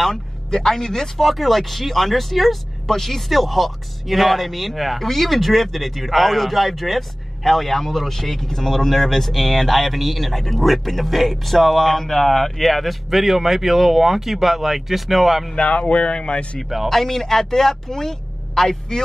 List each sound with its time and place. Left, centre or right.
0.1 s speech: centre
1.1 s speech: centre
15.5 s speech: left
16.6 s speech: centre
16.9 s a man's voice: centre